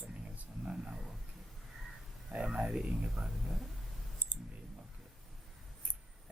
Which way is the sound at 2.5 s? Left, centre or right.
Centre.